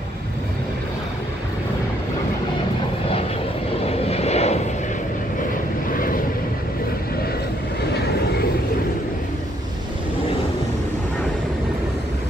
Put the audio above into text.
(no speech)